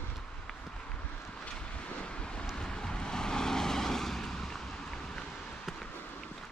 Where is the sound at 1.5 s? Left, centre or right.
Left.